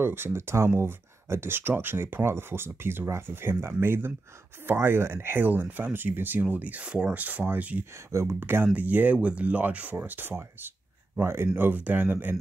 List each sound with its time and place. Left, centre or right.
0.0 s speech: right
8.1 s speech: right